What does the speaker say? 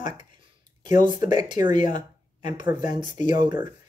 Kills the bacteria and prevents the odor.